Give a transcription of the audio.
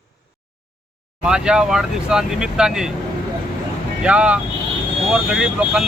माझ्या वाढदिवसानिमित्ताने या गोरगरीब लोकांना.